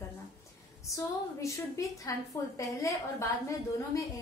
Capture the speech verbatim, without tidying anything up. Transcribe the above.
करना। So we should be thankful. पहले और बाद में दोनों में।